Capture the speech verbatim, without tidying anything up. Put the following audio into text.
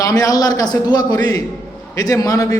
আমি আল্লাহর কাছে দোয়া করি, এই যে মানবিক।